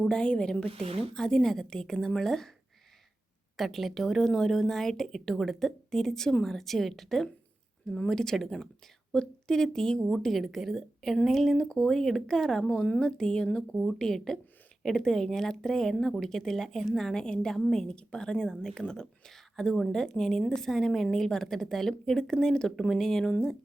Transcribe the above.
ചൂടായി വരുമ്പോഴത്തേനും അതിനകത്തേക്ക് നമ്മൾ കട്ട്ലറ്റ് ഓരോന്നോരോന്നായിട്ട് ഇട്ട് കൊടുത്ത് തിരിച്ചും മറിച്ചും ഇട്ടിട്ട് നമ്മൾ മുരിച്ചെടുക്കണം. ഒത്തിരി തീ കൂട്ടിയെടുക്കരുത്. എണ്ണയിൽ നിന്ന് കോരി എടുക്കാറാകുമ്പോൾ ഒന്ന് തീ ഒന്ന് കൂട്ടിയിട്ട് എടുത്തു കഴിഞ്ഞാൽ അത്രയും എണ്ണ കുടിക്കത്തില്ല എന്നാണ് എന്റെ അമ്മ എനിക്ക് പറഞ്ഞു തന്നേക്കുന്നത്. അതുകൊണ്ട് ഞാൻ എന്ത് സാധനം എണ്ണയിൽ വറുത്തെടുത്താലും എടുക്കുന്നതിന് തൊട്ട് മുന്നേ ഞാനൊന്ന്